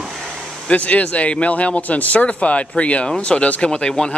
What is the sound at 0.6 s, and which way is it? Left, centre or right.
Speech, left.